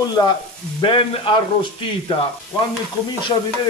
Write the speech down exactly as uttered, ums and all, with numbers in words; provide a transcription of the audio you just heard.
Ben arrostita, quando incomincia a vedere.